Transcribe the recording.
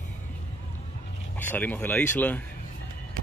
Salimos de la isla.